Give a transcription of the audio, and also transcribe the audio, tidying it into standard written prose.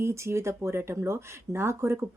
ఈ జీవిత పోరాటంలో నా కొరకు.